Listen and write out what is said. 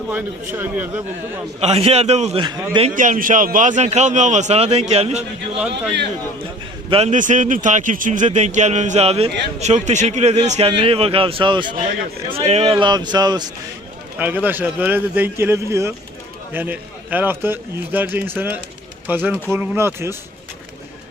Aynı kuşu aynı yerde buldum, aldım. Aynı yerde buldu. Denk gelmiş abi. Bazen kalmıyor ama sana denk gelmiş. Videolarını takip ediyorum ya. Ben de sevindim takipçimize denk gelmemize abi. Çok teşekkür ederiz. Kendine iyi bak abi. Sağ olasın. Eyvallah abi, sağ olasın. Arkadaşlar böyle de denk gelebiliyor. Yani her hafta yüzlerce insana pazarın konumunu atıyoruz.